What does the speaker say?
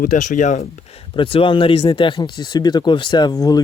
Те, що я працював на різній техніці, собі тако все в голові.